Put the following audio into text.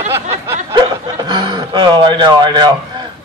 Oh, I know, I know.